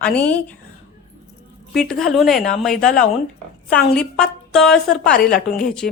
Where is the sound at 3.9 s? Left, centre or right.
Centre.